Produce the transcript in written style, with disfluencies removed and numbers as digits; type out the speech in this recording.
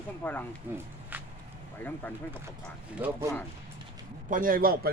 คนฝรั่ง ไปนำกันเพิ่นก็ประกาศ แล้วเพิ่น พ่อใหญ่เว้าไป